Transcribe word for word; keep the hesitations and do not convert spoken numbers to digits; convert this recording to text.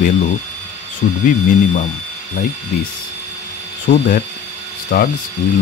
Value should be minimum like this, so that studs will